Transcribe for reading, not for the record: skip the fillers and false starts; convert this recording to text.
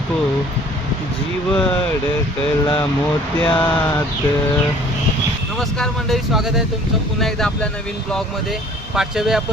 को जीव अडकला मोत्यात. नमस्कार मंडळी, स्वागत आहे तुमचं पुन्हा एकदा आपल्या नवीन ब्लॉगमध्ये. पाठच्या वेळी आपण.